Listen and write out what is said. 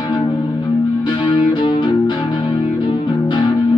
(no speech)